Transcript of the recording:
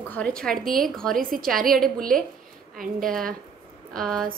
ଘରେ ଛାଡ଼ିଦିଏ, ଘରେ ସେ ଚାରିଆଡ଼େ ବୁଲେ। ଆଣ୍ଡ।